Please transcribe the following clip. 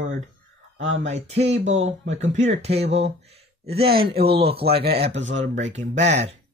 On my table, my computer table, then it will look like an episode of Breaking Bad.